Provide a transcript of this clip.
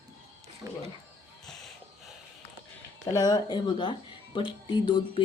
बघा. त्याला हे बघा, पट्टी दोन.